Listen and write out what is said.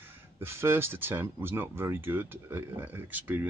The first attempt was not very good experience.